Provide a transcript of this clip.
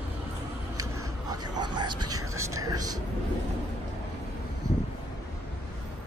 I'll get one last picture of the stairs.